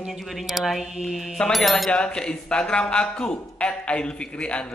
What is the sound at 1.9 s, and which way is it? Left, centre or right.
A man's voice, centre.